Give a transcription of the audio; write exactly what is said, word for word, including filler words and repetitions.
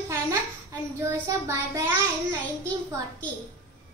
Hannah and Joseph Barbera in nineteen forty.